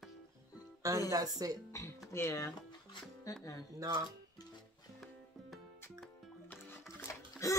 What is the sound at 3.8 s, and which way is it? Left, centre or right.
Speech, right.